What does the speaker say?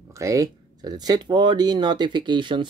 Okay, so that's it for the notifications.